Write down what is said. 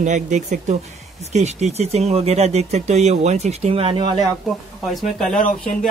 नेक देख सकते हो, इसकी स्टिचिंग वगैरह देख सकते हो। ये 160 में आने वाला है आपको और इसमें कलर ऑप्शन भी।